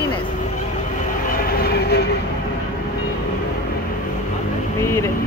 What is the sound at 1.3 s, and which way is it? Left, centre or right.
Train, left.